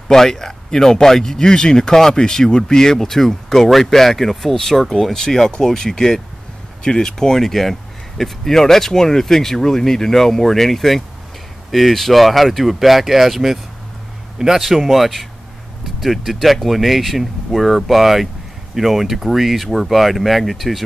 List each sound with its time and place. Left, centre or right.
0.1 s speech: centre